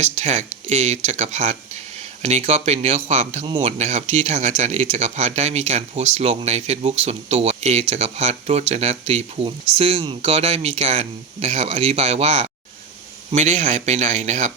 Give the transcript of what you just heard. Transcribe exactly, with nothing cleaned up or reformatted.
แฮชแท็ก เอจักรพัฒน์ อันนี้ก็เป็นเนื้อความทั้งหมดนะครับ ที่ทางอาจารย์เอจักรพัฒน์ได้มีการโพสต์ลงใน Facebook ส่วนตัวเอจักรพัฒน์โรจนตรีภูมิ ซึ่งก็ได้มีการนะครับอธิบายว่า ไม่ได้หายไปไหนนะครับ